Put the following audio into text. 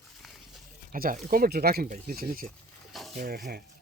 আচ্ছা, কম্পিউটার রাখেন ভাই, নিচে নিচে। হ্যাঁ।